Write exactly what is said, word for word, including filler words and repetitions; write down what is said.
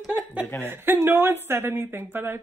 You're gonna. And no one said anything, but I